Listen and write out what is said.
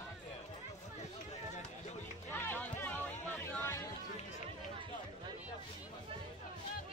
Well done, Chloe. Well done.